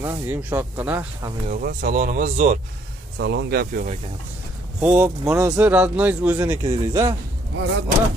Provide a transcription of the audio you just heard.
Yumshoqqina, hamma yo'g'i. Salonimiz zo'r. Salon gap yo'q ekan. Xo'p, bunisi родной o'ziniki dedingiz, a? Ha, родной.